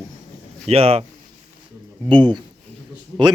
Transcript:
Я був.